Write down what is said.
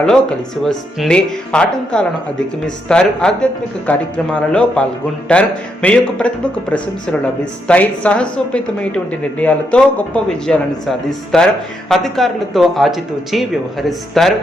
కలిసి వస్తుంది. ఆటంకాలను అధిగమిస్తారు. ఆధ్యాత్మిక కార్యక్రమాలలో పాల్గొంటారు. మీ యొక్క ప్రతిభకు ప్రశంసలు లభిస్తాయి. సాహసోపేతమైనటువంటి నిర్ణయాలతో గొప్ప విజయాలను సాధిస్తారు. అధికారులతో ఆచితూచి వ్యవహరిస్తారు.